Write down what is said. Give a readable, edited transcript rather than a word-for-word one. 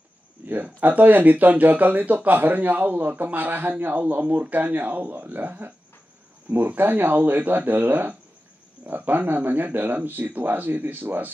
Ya. Atau yang ditonjolkan itu qaharnya Allah, kemarahannya Allah, murkanya Allah. Lah, murkanya Allah itu adalah apa namanya dalam situasi-situasi.